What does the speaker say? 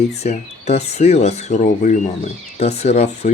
Та сила з херувимами та серафимами.